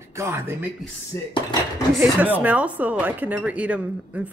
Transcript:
God, they make me sick. You hate the smell, so I can never eat them in